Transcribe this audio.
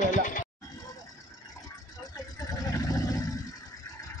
ಎಲ್ಲ.